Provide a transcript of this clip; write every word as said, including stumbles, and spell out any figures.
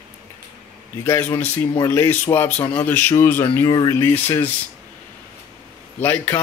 Do you guys wanna see more lace swaps on other shoes or newer releases? Like, comment.